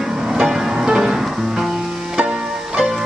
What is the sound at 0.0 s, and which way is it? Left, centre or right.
Music, centre.